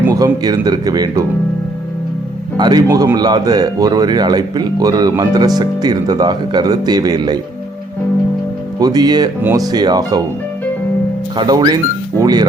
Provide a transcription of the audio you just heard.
அறிமுகம் இருந்திருக்க வேண்டும். அறிமுகம் இல்லாத ஒருவரின் அழைப்பில் ஒரு மந்திர சக்தி இருந்ததாக கருத தேவையில்லை. புதிய மோசேயாகவும் கடவுளின் ஊழியர்.